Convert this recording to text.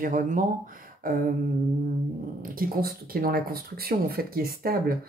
Environnement qui est dans la construction, en fait, qui est stable.